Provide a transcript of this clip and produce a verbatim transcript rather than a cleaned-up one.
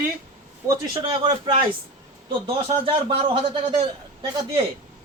পঁচিশশো টাকা করে প্রাইস। তো দশ হাজার বারো হাজার টাকা দিয়ে টাকা দিয়ে।